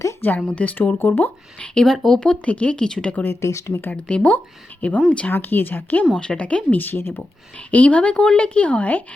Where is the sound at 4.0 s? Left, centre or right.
Left.